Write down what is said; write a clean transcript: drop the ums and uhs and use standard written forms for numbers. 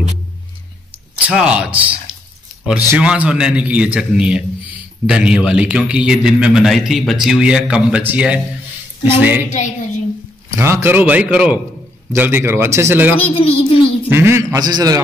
छाछ। और शिवांश और नैनी की ये चटनी है धनिए वाली, क्योंकि ये दिन में बनाई थी, बची हुई है, कम बची है, इसलिए ट्राई कर रही हूँ। हाँ करो भाई करो, जल्दी करो, अच्छे से लगा। इतनी, इतनी, इतनी। अच्छे से लगा।